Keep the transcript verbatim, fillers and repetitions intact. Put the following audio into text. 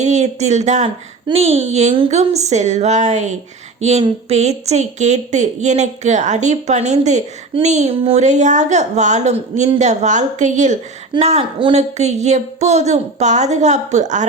தைரியத்தில்தான் நீ எங்கும் செல்வாய். என் பேச்சை கேட்டு எனக்கு அடிபணிந்து நீ முறையாக வாழும் இந்த வாழ்க்கையில் நான் உனக்கு எப்போதும் பாதுகாப்பு.